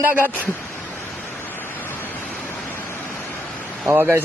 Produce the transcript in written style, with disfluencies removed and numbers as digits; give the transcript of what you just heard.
Dagat. Awa guys.